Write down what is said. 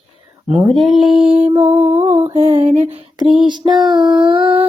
Murali Mohana Krishna.